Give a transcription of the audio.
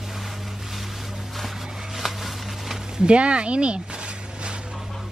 Dah, ini.